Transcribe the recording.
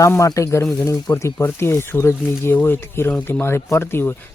આ માટે ગરમી ઘણી ઉપરથી પડતી હોય, સૂરજની જે હોય કિરણો તે માથે પડતી હોય.